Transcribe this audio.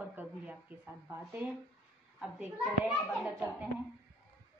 और करूँगी आपके साथ बातें। अब देखते हैं, अब अंदर चलते हैं।